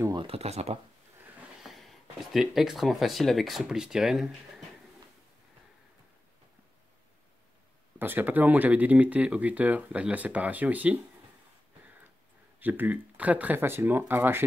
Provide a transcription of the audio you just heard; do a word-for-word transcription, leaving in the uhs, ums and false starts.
Très très sympa. C'était extrêmement facile avec ce polystyrène. Parce qu'à partir du moment où j'avais délimité au cutter la, la séparation ici, j'ai pu très très facilement arracher.